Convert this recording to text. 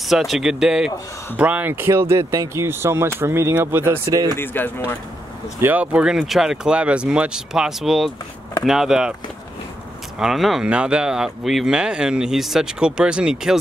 Such a good day. Brian killed it. Thank you so much for meeting up with us today. With these guys more. Yup, we're going to try to collab as much as possible now that, I don't know, now that we've met and he's such a cool person, he kills.